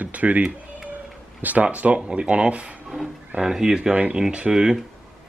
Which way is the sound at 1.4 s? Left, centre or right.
Right.